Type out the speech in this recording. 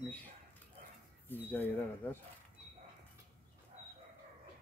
Gideceği yere kadar.